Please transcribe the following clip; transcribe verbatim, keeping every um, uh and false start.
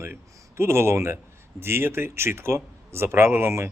Тут головне — діяти чітко за правилами.